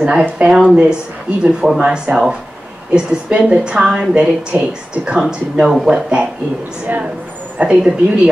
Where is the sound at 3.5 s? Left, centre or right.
Right.